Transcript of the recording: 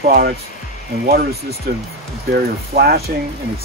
Products and water-resistive barrier flashing and